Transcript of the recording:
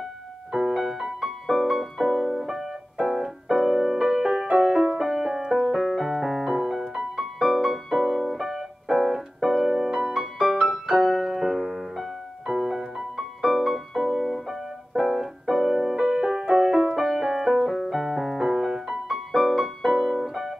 (no speech)